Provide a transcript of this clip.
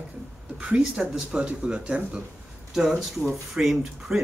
The priest at this particular temple turns to a framed print.